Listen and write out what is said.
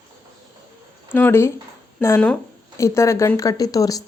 ನೋಡಿ, ನಾನು ಈ ಥರ ಗಂಟು ಕಟ್ಟಿ ತೋರಿಸ್ತೀನಿ.